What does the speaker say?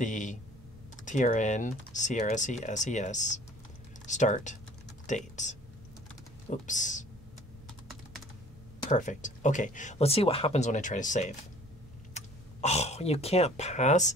The TRN CRSE SES start date. Oops. Perfect. Okay, let's see what happens when I try to save. Oh, you can't pass.